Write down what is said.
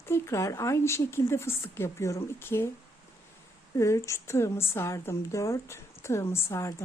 Tekrar aynı şekilde fıstık yapıyorum. 2, 3, tığımı sardım, 4, tığımı sardım.